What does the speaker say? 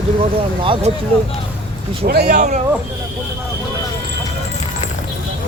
দুর্ঘটনা না ঘটলে কিছু হয় না।